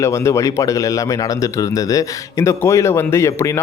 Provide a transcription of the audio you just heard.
வந்து வழிபாடுகள் எல்லாமே நடந்துட்டு இருந்தது. இந்த கோயிலை வந்து எப்படின்னா